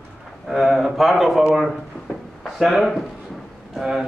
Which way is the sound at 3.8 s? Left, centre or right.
Centre.